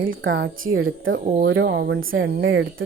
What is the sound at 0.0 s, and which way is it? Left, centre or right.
Speech, right.